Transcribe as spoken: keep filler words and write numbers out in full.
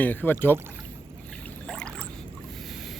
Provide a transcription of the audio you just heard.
นี่คือว่าจบ